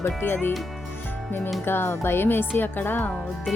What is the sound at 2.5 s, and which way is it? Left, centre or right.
Speech, left.